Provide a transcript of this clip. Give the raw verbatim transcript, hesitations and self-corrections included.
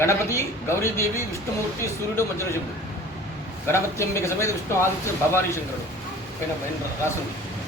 గణపతి, గౌరీదేవి, విష్ణుమూర్తి, సూర్యుడు, మధ్యలో శివుడు. గణపత్యంబిక సమేత విష్ణు ఆదిత్య భవానీ శంకరుడు పైన పైన రాసింది.